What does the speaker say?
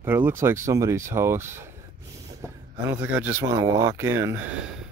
But it looks like somebody's house. I don't think I just want to walk in.